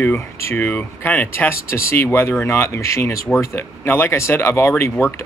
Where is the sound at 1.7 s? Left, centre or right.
Left.